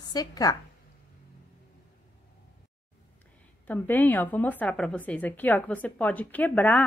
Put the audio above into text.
secar. Também, ó, vou mostrar pra vocês aqui, ó, que você pode quebrar.